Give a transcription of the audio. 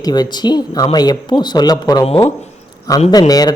வச்சு நாம் எப்போ சொல்ல போகிறோமோ அந்த நேரத்தை.